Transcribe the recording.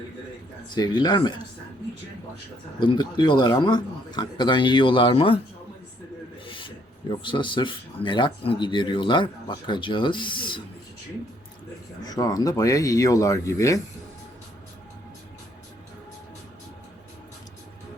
Sevdiler mi? Fındıklıyorlar ama hakikaten yiyorlar mı? Yoksa sırf merak mı gideriyorlar? Bakacağız. Şu anda bayağı yiyorlar gibi.